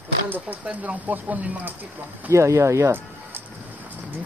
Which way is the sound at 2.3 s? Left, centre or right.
Right.